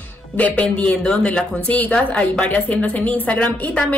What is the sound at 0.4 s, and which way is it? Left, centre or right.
Speech, left.